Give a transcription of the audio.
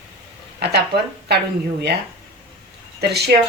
आता आपण काढून घेऊया. तर शेव.